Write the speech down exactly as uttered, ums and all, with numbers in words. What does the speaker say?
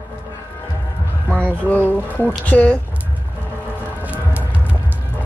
মাংস ফুটছে।